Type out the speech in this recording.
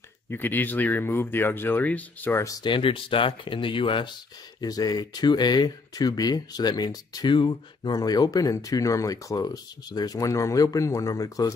You could easily remove the auxiliaries. So our standard stock in the US is a 2A, 2B. So that means 2 normally open and 2 normally closed. So there's one normally open, one normally closed.